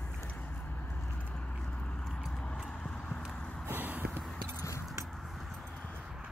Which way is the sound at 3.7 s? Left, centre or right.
Right.